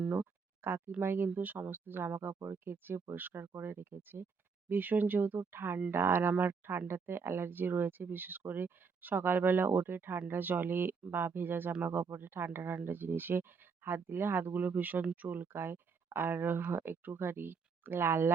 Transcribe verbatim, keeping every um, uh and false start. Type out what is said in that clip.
কাকিমাই কিন্তু সমস্ত জামা কাপড় কেচে পরিষ্কার করে রেখেছে। ভীষণ যেহেতু ঠান্ডা, আর আমার ঠান্ডাতে অ্যালার্জি রয়েছে, বিশেষ করে সকালবেলা উঠে ঠান্ডা জলে বা ভেজা জামা কাপড়ে ঠান্ডা ঠান্ডা জিনিসে হাত দিলে হাতগুলো ভীষণ চুলকায় আর একটুখানি লাল।